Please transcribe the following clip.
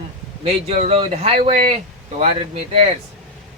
Major Road Highway, 200 meters.